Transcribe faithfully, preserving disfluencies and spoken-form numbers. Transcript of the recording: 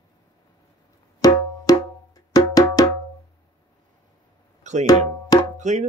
Cleaning. Cleaning.